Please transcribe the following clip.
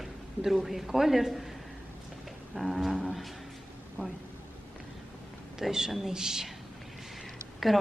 Другий колір. Ой, той, що нижче.